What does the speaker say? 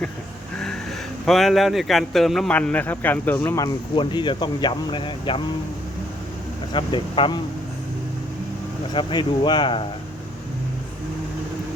เพราะฉะนั้นแล้วเนี่ยการเติมน้ำมันนะครับ การเติมน้ำมันควรที่จะต้องย้ำนะฮะย้ำ นะครับ เด็กปั๊ม นะครับ ให้ดูว่า